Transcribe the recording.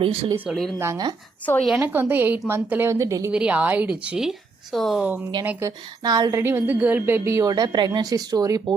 அப்படின்னு சொல்லியிருந்தாங்க. ஸோ எனக்கு வந்து 8 மந்த்லேயே வந்து டெலிவரி ஆயிடுச்சு. ஸோ எனக்கு நான் ஆல்ரெடி வந்து கேர்ள் பேபியோட ப்ரெக்னன்சி ஸ்டோரி.